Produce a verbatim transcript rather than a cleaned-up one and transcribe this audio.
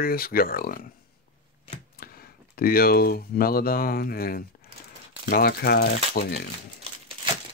Darius Garland, Theo Maledon, and Malachi Flynn.